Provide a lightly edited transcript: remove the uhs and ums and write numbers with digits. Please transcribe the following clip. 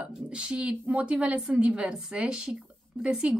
Și motivele sunt diverse și, desigur,